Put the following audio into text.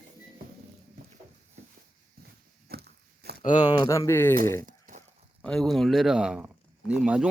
담비. 아이고 놀래라. 니 마중.